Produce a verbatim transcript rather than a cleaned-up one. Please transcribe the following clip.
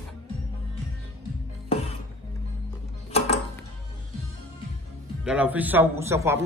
Đây là phía sau của sản phẩm.